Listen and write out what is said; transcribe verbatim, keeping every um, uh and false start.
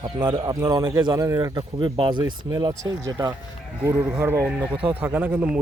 আপনার আপনারা অনেকে জানেন এর একটা খুবই বাজে স্মেল আছে, যেটা গরুর ঘর বা অন্য কোথাও থাকে না, কিন্তু।